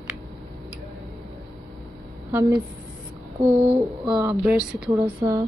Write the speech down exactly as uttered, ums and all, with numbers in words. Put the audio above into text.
हम इसको ब्रश से थोड़ा सा।